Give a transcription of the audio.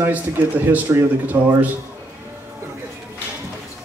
Nice to get the history of the guitars.